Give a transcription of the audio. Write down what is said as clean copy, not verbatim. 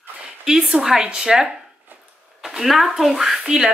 I słuchajcie, na tą chwilę